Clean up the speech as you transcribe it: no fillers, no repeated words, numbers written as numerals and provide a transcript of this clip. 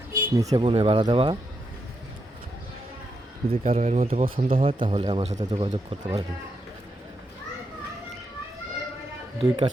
নিচে মনে ভাড়া দেওয়া। যদি কারো এর মধ্যে পছন্দ হয় তাহলে আমার সাথে যোগাযোগ করতে পারেন। দুই কাঠ।